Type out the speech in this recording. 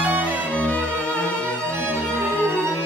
(no speech)